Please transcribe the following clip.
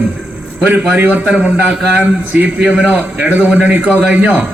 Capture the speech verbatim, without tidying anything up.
ഒരു പരിവർത്തനം ഉണ്ടാക്കാൻ സി പി എമ്മിനോ ഇടതു മുന്നണിക്കോ കഴിഞ്ഞോ?